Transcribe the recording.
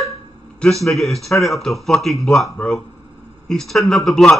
This nigga is turning up the fucking block, bro. He's turning up the block.